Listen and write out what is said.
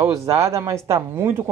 Usada, mas tá muito.